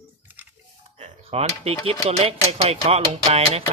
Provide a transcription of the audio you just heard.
ค้อนตีกิ๊บตัวเล็กค่อยๆเคาะลงไปนะคร